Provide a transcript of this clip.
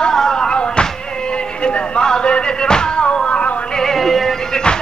روعوني، بس ما غبت روعوني.